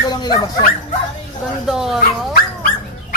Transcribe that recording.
Ko lang ilabas yan. Ganda, no?